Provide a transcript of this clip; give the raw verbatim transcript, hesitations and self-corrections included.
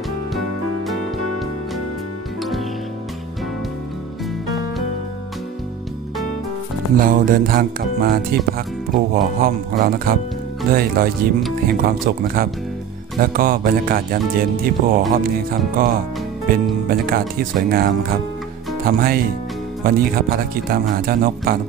เราเดินทางกลับมาที่พักภูหัวห้อมของเรานะครับ ด้วยรอยยิ้มแห่งความสุขนะครับ แล้วก็บรรยากาศยามเย็นที่ภูหัวห้อมนี้ครับ ก็เป็นบรรยากาศที่สวยงามครับ ทำให้วันนี้ครับภารกิจตามหาเจ้านกปาก